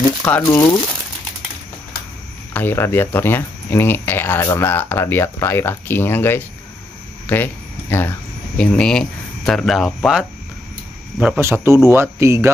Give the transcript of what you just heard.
Buka dulu air radiatornya. Ini air radiator, air akinya guys. Oke ya, ini terdapat berapa? 1, 2, 3,